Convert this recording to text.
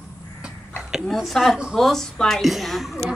মশার খোঁজ পাই না।